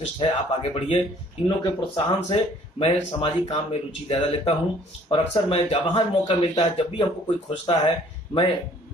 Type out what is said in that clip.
है, आप आगे बढ़िए। इन लोगों के प्रोत्साहन से मैं सामाजिक काम में रुचि ज़्यादा लेता हूँ और अक्सर मैं जब मौका मिलता है, जब भी हमको कोई खोजता है, मैं।